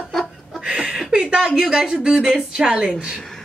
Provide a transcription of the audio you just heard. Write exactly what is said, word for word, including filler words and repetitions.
We tag you guys to do this challenge.